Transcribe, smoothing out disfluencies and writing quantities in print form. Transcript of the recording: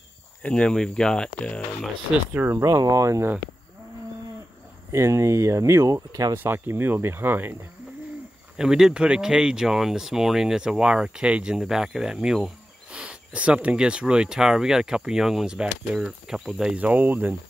And then we've got my sister and brother-in-law in the mule, Kawasaki mule behind. And we did put a cage on this morning. It's a wire cage in the back of that mule. If something gets really tired, we got a couple young ones back there, a couple days old, and